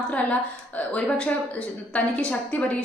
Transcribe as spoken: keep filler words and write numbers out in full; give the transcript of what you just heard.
മാത്രമല്ല, ഒരുപക്ഷെ തനിക്ക് ശക്തി പരീ.